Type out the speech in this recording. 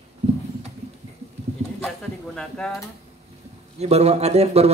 Ini biasa digunakan. Ini baru ada yang baru.